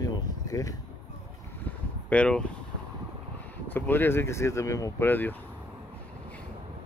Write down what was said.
Mismo, ¿qué? Pero se podría decir que sí es del mismo predio.